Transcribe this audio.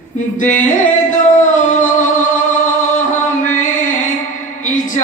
दे दो हमें।